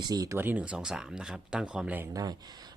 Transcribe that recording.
ตัวที่ 1 2 3 นะครับ ตั้งความแรงได้